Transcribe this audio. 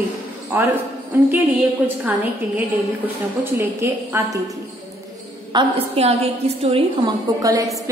और उनके लिए कुछ खाने के लिए डेली कुछ ना कुछ लेके आती थी। अब इसके आगे की स्टोरी हम आपको कल एक्सप्लेन।